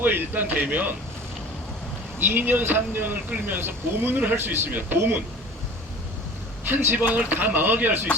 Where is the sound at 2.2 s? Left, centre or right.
Right.